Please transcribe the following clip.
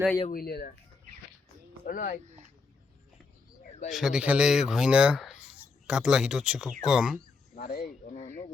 সেদিখালে ঘইনা কাতলা হিট হচ্ছে খুব কম।